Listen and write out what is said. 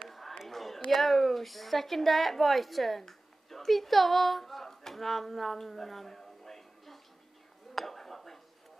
Yo, second day at Brighton. Pizza. Nom nom nom.